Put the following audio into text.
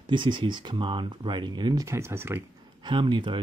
This is his command rating. It indicates basically how many of those